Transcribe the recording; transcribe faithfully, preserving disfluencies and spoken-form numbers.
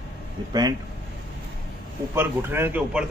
ये पैंट ऊपर घुटने के ऊपर।